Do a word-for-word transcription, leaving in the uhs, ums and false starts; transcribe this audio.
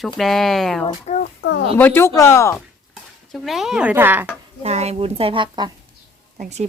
ชุกแล้ว บ่จุกหรอก ชุกแล้วเลยค่ะใส่บุญใส่พักก่อน จังสิ